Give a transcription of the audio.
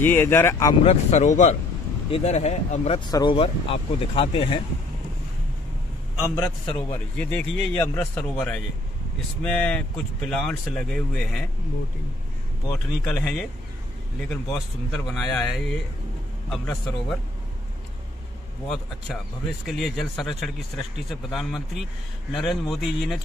ये इधर अमृत सरोवर, इधर है अमृत सरोवर, आपको दिखाते हैं अमृत सरोवर। ये देखिए, ये अमृत सरोवर है। ये इसमें कुछ प्लांट्स लगे हुए हैं, बॉटनिकल हैं ये, लेकिन बहुत सुंदर बनाया है ये अमृत सरोवर, बहुत अच्छा। भविष्य के लिए जल संरक्षण की दृष्टि से प्रधानमंत्री नरेंद्र मोदी जी ने।